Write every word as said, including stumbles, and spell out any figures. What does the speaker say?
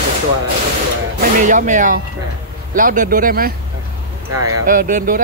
ทุกตัวครับทุกตัว ไม่มีย้อมแมว แล้วเดินดูได้ไหม ได้ครับ เออเดินดูได้.